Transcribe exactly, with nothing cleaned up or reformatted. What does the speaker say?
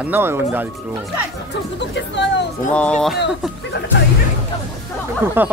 안 나와요, 근데 아직도. 저 구독했어요. 고마워.